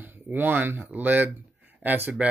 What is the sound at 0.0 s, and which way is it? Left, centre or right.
Speech, right.